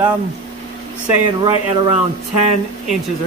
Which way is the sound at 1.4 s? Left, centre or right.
Right.